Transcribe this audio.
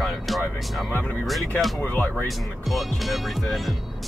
Kind of driving. I'm having to be really careful with like raising the clutch and everything, and